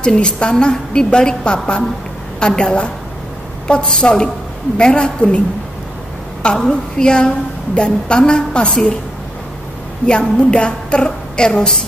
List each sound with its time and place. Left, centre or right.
0.0 s a woman's voice: centre
6.4 s a woman's voice: centre
10.0 s a woman's voice: centre